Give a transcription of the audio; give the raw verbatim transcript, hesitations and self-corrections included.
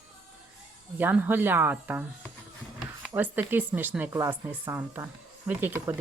Янголята. Ось такий смішний класний Санта. Ви тільки подивіться.